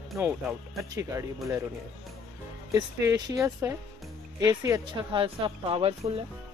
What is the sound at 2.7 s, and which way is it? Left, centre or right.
Speech, centre.